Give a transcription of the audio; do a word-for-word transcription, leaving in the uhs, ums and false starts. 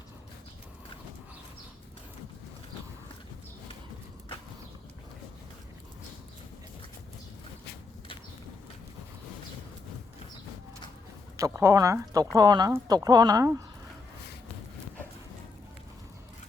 ตกท่อนะ ตกท่อนะ ตกท่อนะ